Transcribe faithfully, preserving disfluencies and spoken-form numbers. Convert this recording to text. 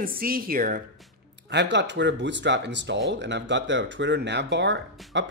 Can see here, I've got Twitter Bootstrap installed and I've got the Twitter navbar up.